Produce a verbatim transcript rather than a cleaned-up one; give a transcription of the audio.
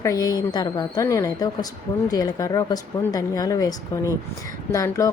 Fry అయిన తర్వాత నేనైతే ఒక స్పూన్ జీలకర్ర, ఒక స్పూన్ ధనియాలు వేసుకొని దాంట్లో.